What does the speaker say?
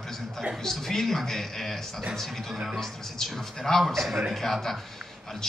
Presentare questo film che è stato inserito nella nostra sezione After Hours dedicata al